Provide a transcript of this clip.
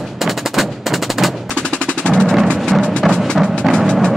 (no speech)